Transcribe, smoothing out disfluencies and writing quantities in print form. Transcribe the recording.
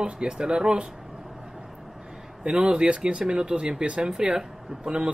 Ya está el arroz. En unos 10-15 minutos ya empieza a enfriar. Lo ponemos.